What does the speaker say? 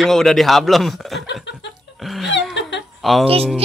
Mah udah dihablem. Oh.